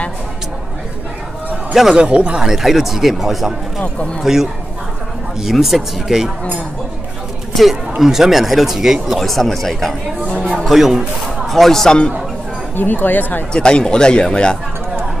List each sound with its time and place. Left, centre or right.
1.7 s a man's voice: centre
2.0 s speech: right
2.4 s speech: centre
3.8 s speech: left
4.2 s speech: centre
8.0 s speech: centre
9.2 s speech: centre
11.4 s speech: centre
12.7 s speech: left
13.5 s speech: centre